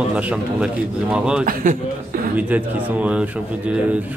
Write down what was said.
La CHAN pour l'équipe du Maroc, Wydad qui sont champions du.